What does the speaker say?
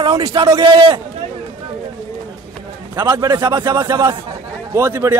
Round start हो गया ये। शाबाश बेटे, शाबाश शाबाश शाबाश, बहुत ही बढ़िया।